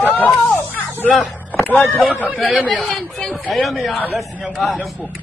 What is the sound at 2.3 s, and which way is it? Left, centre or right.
Speech, centre.